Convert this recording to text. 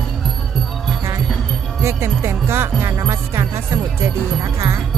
นะคะ เรียกเต็มๆก็งานนมัสการพระสมุทรเจดีย์นะคะ